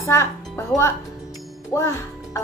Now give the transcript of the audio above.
Bahwa wah,